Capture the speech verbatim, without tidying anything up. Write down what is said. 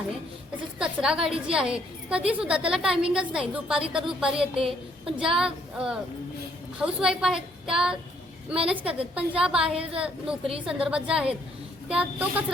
आहे. तसेच कचरा गाडी जी आहे, कधी सुद्धा त्याला टायमिंगच नाही. दुपारी तर दुपारी येते, पण ज्या हाऊसवाईफ आहेत त्या मॅनेज करतात, पण ज्या बाहेर नोकरी संदर्भात ज्या आहेत त्या तो कचरा.